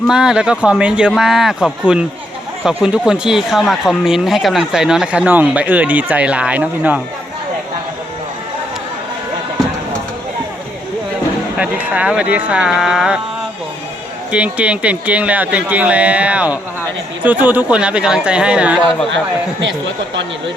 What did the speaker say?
มากแล้วก็คอมเมนต์เยอะมากขอบคุณ ขอบคุณทุกคนที่เข้ามาคอมเมนต์ให้กำลังใจน้องนะคะน้องใบเออดีใจหลายเนาะพี่น้อง สวัสดีครับสวัสดีครับ เก่งเก่งเก่งเก่งแล้วเก่งเก่งแล้ว สู้ๆทุกคนนะเป็นกำลังใจให้นะ แม่สวยกว่าตอนนี้เลย